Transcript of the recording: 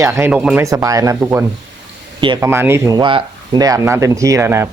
อยากให้นกมันไม่สบายนะทุกคน เปียกประมาณนี้ถึงว่าได้อาบน้ำเต็มที่แล้วนะครับ